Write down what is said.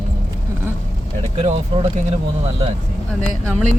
ഇടയ്ക്കൊരു ഓഫ് റോഡൊക്കെ ഇങ്ങനെ പോകുന്നത് നല്ലതാണ്. അതെ, നമ്മളിനി.